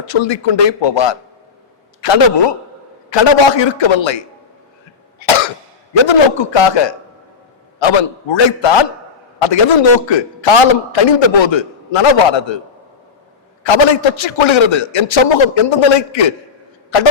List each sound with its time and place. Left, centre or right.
0.0 s a man's voice: left
5.2 s cough: left
6.1 s a man's voice: left
13.7 s a man's voice: left